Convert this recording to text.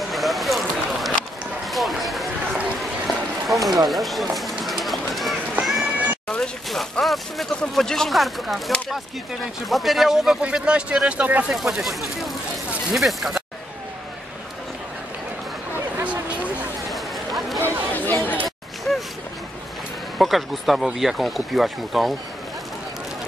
Komu należy? Zależy która. A, w sumie to są po 10. Kokardka. Te opaski te większe po Materiałowe po 15, reszta opasek po 10. Niebieska, tak? Pokaż Gustawowi, jaką kupiłaś mu tą.